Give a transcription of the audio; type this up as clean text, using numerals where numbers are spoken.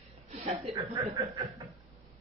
C'est facile.